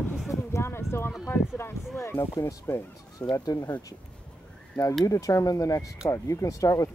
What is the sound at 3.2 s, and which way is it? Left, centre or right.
Speech, left.